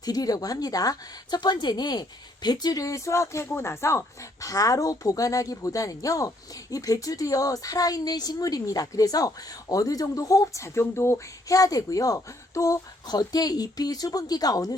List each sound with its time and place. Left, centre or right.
0.0 s speech: left
11.5 s speech: left
13.1 s speech: left